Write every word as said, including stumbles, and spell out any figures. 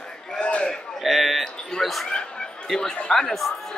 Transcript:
Uh, he was he was honest.